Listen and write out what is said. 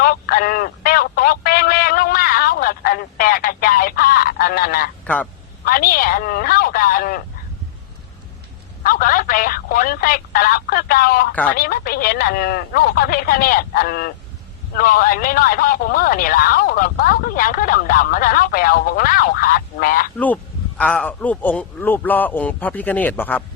ตกอันเป้วตกเป้งแรงลงมาเฮาก็อันแตกกระจายผ้าอันนั้นน่ะ ครับ มานี่อันเฮาก็เลยไปขนใส่ตลับคือเก่า ครับ อันนี้มันไปเห็นอันรูปพระพิฆเนศอันดวงอันน้อยๆท่อปูมือนี่ล่ะเฮาแบบว่าคือหยังคือดำๆมาซั่นเฮาไปเอาบักนาวขัดแหม รูปองค์รูปหล่อองค์พระพิฆเนศบ่ครับ